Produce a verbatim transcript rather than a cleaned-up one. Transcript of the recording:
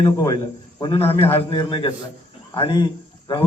नको व्हायला, म्हणून आम्ही हाच निर्णय घेतला आणि राहुल.